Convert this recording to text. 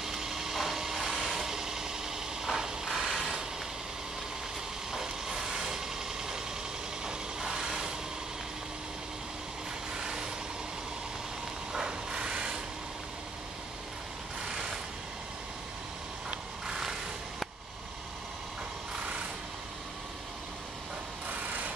(no speech)